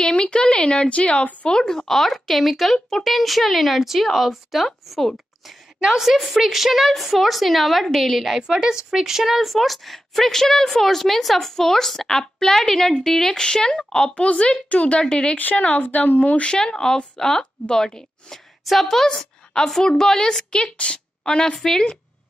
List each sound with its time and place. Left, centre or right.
0.0 s speech: left
1.6 s speech: centre
5.8 s a woman's voice: centre
6.0 s speech: centre
8.4 s speech: centre; by 14.3 s left
14.7 s speech: left
15.3 s speech: left
16.4 s a woman's voice: centre
20.5 s a woman's voice: left
21.5 s a woman's voice: centre